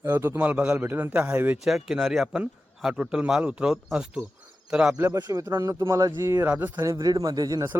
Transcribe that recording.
तो तुम्हाला बघायला भेटेल आणि त्या हायवेच्या किनारी आपण हा टोटल माल उतरवत असतो. तर आपल्यापाशी मित्रांनो, तुम्हाला जी राजस्थानी ब्रीडमध्ये जी नसल.